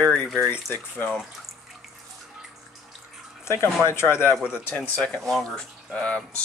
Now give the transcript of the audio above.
Very, very thick film. I think I might try that with a 10-second longer.